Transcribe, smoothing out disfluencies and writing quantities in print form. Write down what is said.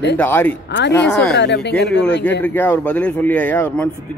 அப்படின்ட்டு ஆரியே சொல்றாரு. கேள்வி இவ்வளோ கேட்டிருக்கேன், அவர் பதிலே சொல்லியா, அவர் மனு சுற்றி.